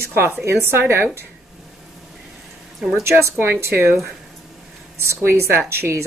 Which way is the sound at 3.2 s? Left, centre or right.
Right.